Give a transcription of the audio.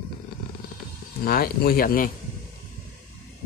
Đấy, nguy hiểm nhỉ.